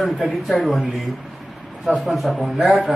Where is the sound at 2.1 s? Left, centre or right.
Centre.